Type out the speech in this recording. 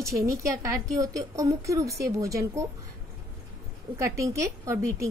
छेनी के आकार की होती है और मुख्य रूप से भोजन को कटिंग के और बीटिंग।